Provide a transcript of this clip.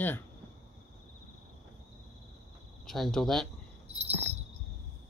Yeah. Changed all that.